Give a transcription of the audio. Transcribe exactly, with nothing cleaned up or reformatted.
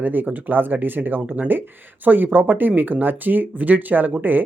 అనేది కొంచెం క్లాస్గా, డీసెంట్గా ఉంటుందండి. సో ఈ ప్రాపర్టీ మీకు నచ్చి విజిట్ చేయాలనుకుంటే.